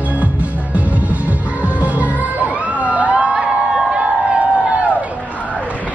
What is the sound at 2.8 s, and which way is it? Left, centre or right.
Music, right.